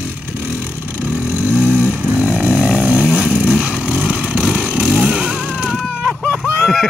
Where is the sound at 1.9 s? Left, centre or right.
Right.